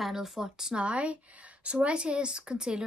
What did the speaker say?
Final thoughts now. So what I say is concealer.